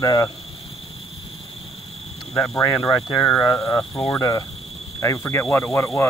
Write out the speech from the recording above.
That brand right there, Florida, I even forget what it was.